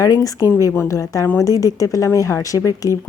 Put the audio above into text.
Colouring skin বে বন্ধুরা। তার মধ্যেই দেখতে পেলাম এই হার্ট শেপের ক্লিপ।